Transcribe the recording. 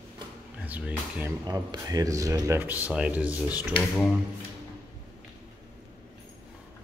As we came up, here is the left side is the storeroom.